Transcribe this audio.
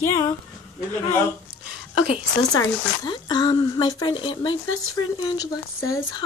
Yeah. Hi. Okay, so sorry about that. My best friend Angela says